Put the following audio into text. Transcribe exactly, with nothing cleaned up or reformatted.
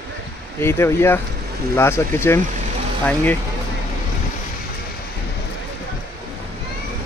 यही थे भैया लासा किचन, आएंगे।